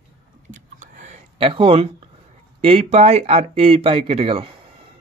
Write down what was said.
এখন এই পাই আর এই পাই কেটে গেল।